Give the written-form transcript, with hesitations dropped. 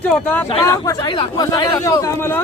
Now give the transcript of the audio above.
होता. होता आम्हाला.